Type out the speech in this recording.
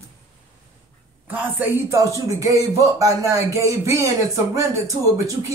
God said he thought you'd have gave up by now and gave in and surrendered to it, but you keep